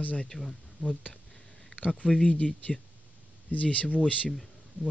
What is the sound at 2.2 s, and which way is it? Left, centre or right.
Speech, left.